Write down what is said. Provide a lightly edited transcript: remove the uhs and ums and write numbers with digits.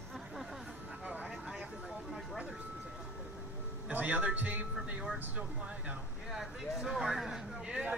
Oh, I haven't called my brother since I Is the other team from New York still playing? I don't. Yeah, I think so. Yeah.